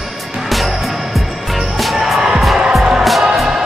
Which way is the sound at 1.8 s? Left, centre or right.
Centre.